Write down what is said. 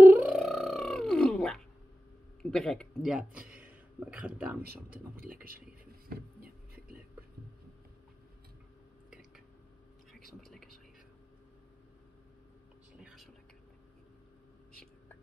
Ik ben gek, ja. Maar ik ga de dames zo meteen nog wat lekkers geven. Ja, vind ik leuk. Kijk, ga ik ze nog wat lekkers geven. Ze liggen zo lekker. Is leuk.